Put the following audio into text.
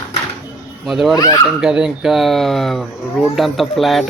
మధురవాడ దాటాం కదా, ఇంకా రోడ్డు అంతా ఫ్లాట్.